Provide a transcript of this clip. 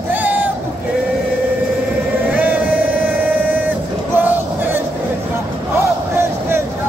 Vou festejar, vou festejar.